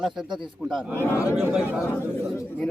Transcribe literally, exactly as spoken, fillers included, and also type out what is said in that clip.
శ్రద్ధ తీసుకుంటారు. నేను.